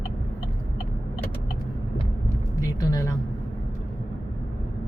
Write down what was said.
Dito na lang.